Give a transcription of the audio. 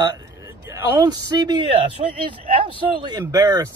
On CBS. It's absolutely embarrassing.